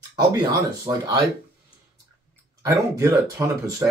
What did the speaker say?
I'll be honest, like I don't get a ton of pistachio.